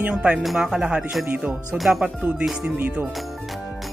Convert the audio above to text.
Yung time na makakalahati siya dito. So dapat 2 days din dito.